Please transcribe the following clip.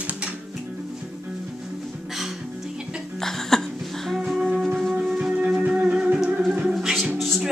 Dang it. I should just do